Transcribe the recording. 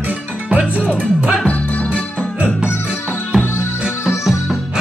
얼쑤.